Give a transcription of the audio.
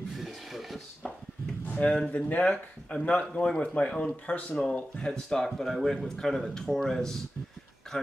for this purpose. And the neck, I'm not going with my own personal headstock, but I went with kind of a Torres kind